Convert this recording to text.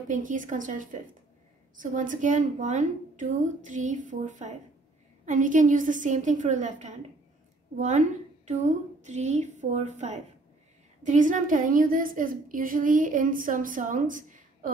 Pinky is considered fifth. So once again, 1, 2, 3, 4, 5. And we can use the same thing for the left hand. 1, 2, 3, 4, 5. The reason I'm telling you this is usually in some songs,